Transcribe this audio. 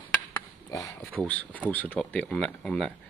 Oh, of course I dropped it on that.